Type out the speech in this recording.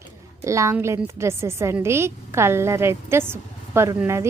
Long length dresses అండి. Colour అయితే super ఉన్నది.